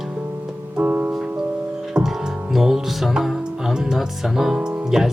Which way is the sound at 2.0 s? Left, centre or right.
Centre.